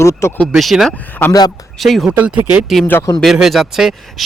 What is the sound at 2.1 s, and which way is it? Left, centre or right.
Speech, right.